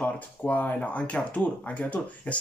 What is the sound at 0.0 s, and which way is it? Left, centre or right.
Speech, left.